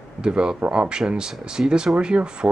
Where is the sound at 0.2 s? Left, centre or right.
Centre.